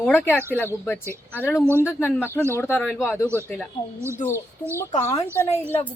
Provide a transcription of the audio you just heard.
ನೋಡೋಕೆ ಆಗ್ತಿಲ್ಲ ಗುಬ್ಬಚ್ಚಿ. ಅದ್ರಲ್ಲೂ ಮುಂದಕ್ಕೆ ನನ್ನ ಮಕ್ಳು ನೋಡ್ತಾರೋ ಇಲ್ವೋ ಅದು ಗೊತ್ತಿಲ್ಲ. ಹೌದು, ತುಂಬಾ ಕಾಣ್ತಾನೆ ಇಲ್ಲ.